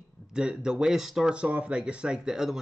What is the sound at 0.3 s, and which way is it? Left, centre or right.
Speech, centre.